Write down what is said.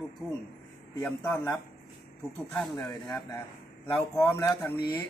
ลูกทุ่งเตรียมต้อนรับ ทุกท่านเลยนะครับนะเราพร้อมแล้วทางนี้